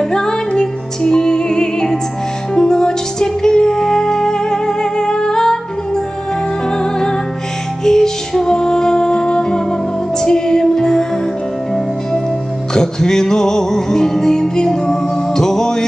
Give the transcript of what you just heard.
Ранних птиц, ночь в стекле окна ещё темна. Как вино, хмельным вином, то.